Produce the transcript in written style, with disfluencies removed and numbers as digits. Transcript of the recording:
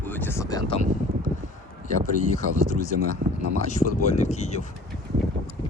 Будучи студентом, я приїхав з друзями на матч футбольний в Київ.